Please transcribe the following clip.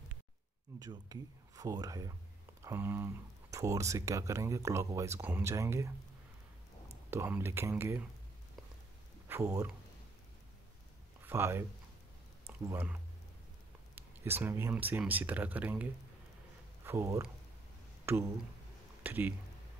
जो कि 4 है। हम 4 से क्या करेंगे, क्लॉकवाइज घूम जाएंगे, तो हम लिखेंगे 4 5 1। इसमें भी हम सेम इसी तरह करेंगे, 4 2 3।